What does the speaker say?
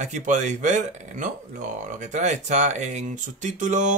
Aquí podéis ver, ¿no? Lo que trae está en subtítulos.